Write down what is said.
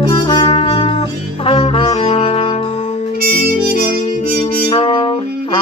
(no speech)